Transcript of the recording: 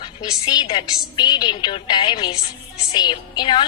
We see that speed into time is same. In all